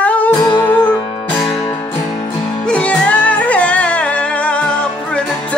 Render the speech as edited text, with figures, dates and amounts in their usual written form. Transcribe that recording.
Yeah, pretty.